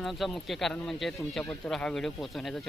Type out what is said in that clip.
मुख्य कारण म्हणजे तुमच्याबद्दल हा व्हिडिओ पोहोचवण्याचा.